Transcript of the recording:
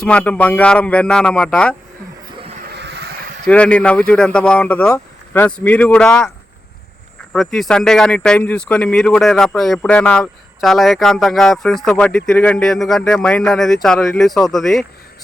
మాత్రం బంగారం వెన్న అన్నమాట. చూడండి, నవ్వు చూడు ఎంత బాగుంటుందో. ఫ్రెండ్స్, మీరు కూడా ప్రతి సండే కానీ టైం చూసుకొని మీరు కూడా ఎప్పుడైనా చాలా ఏకాంతంగా ఫ్రెండ్స్తో పాటు తిరగండి. ఎందుకంటే మైండ్ అనేది చాలా రిలీజ్ అవుతుంది.